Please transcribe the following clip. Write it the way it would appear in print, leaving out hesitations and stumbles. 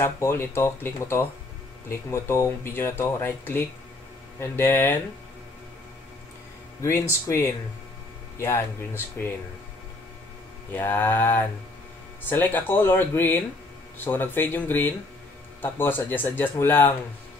Example, ito, click mo to. Click mo tong video na to, right click. And then, green screen. Yan, green screen. Yan. Select a color, green. So, nag-fade yung green. Tapos, adjust-adjust mo lang.